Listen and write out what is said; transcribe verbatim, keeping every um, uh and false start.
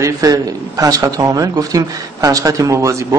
تعریف پنج خط حامل گفتیم پنج خطی موازی با.